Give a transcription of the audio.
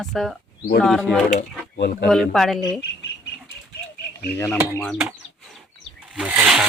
असं बोट नॉर्मल एवढं hole hole पाडले. आणि याला मग आम्ही मसाला.